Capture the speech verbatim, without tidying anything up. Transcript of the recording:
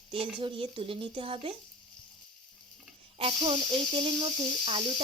তেল ঝরিয়ে তুলে নিতে হবে। এখন এই তেলের মধ্যেই আলুটা।